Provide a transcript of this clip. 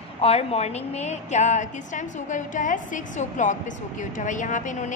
और मॉर्निंग में क्या किस टाइम सोकर उठा है? 6 o'clock पे सो के उठा हुआ है। यहाँ पे इन्होंने।